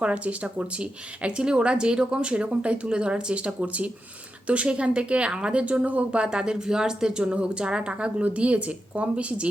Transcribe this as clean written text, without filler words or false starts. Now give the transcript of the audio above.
করার চেষ্টা করছি। অ্যাকচুয়ালি ওরা যেই রকম সেরকমটাই তুলে ধরার চেষ্টা করছি। তো সেখান থেকে আমাদের জন্য হোক বা তাদের ভিউয়ার্সদের জন্য হোক, যারা টাকাগুলো দিয়েছে কম বেশি যেই।